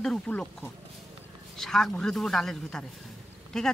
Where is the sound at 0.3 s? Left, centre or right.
Left.